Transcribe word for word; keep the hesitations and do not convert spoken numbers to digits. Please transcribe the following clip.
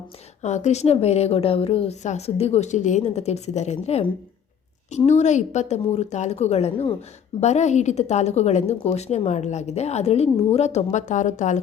ಕೃಷ್ಣ ಬೈರೇಗೌಡ ಅವರು ಸಹ ಸುದ್ದಿಗೋಷ್ಠಿಯಲ್ಲಿ ಏನಂತ ತಿಳಿಸಿದ್ದಾರೆ ಅಂದರೆ, ಇನ್ನೂರ ಇಪ್ಪತ್ತ ಮೂರು ತಾಲೂಕುಗಳನ್ನು ಬರ ಪೀಡಿತ ತಾಲೂಕುಗಳೆಂದು ಘೋಷಣೆ ಮಾಡಲಾಗಿದೆ. ಅದರಲ್ಲಿ ನೂರ ತೊಂಬತ್ತಾರು ತಾಲೂಕು.